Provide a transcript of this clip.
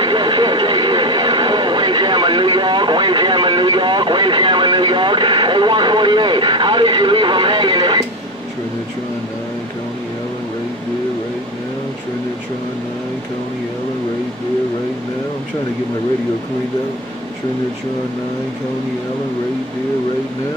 Hello, Windjammer, New York, Windjammer, New York, Windjammer, New York. Hey, 148, how did you leave them hanging? Trinitron 9, Coney Island, right there, right now. Trinitron 9, Coney Island, right there, right now. I'm trying to get my radio cleaned out. Trinitron 9, Coney Island, right there, right now.